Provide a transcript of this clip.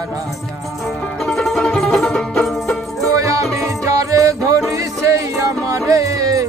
যায়। ওই আমি যারে ধরি সেই আমারে।